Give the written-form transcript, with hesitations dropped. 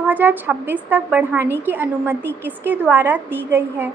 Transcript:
2026 तक बढ़ाने की अनुमति किसके द्वारा दी गई है?